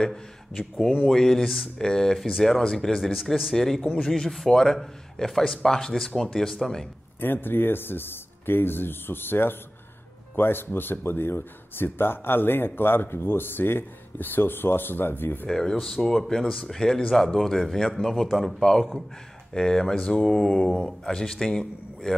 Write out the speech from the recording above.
De como eles fizeram as empresas deles crescerem e como o Juiz de Fora faz parte desse contexto também. Entre esses cases de sucesso, quais que você poderia citar, além, é claro, que você e seus sócios da Viva? Eu sou apenas realizador do evento, não vou estar no palco, mas a gente tem